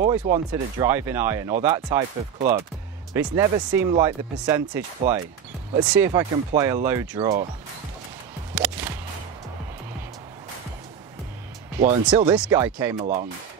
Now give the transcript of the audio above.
Always wanted a driving iron or that type of club, but it's never seemed like the percentage play. Let's see if I can play a low draw. Well, until this guy came along.